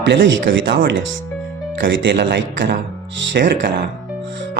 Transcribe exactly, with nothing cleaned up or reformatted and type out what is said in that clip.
आपल्याला ही कविता आवडल्यास कवितेला लाईक करा, शेअर करा.